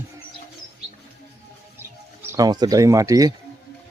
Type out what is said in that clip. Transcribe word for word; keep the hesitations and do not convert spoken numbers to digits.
সমস্তটাই মাটি।